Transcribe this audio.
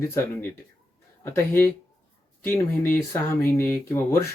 चालून येते. आता हे 3 महिने, 6 महिने किंवा वर्ष.